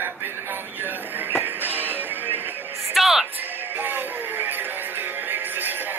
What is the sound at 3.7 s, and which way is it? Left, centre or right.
Music, right.